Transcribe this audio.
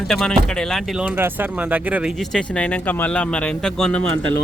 అంటే మనం ఇక్కడ ఎలాంటి లోన్ రాస్తారు, మన దగ్గర రిజిస్ట్రేషన్ అయినాక మళ్ళీ మరి ఎంత కొన్నామో అంత లోన్.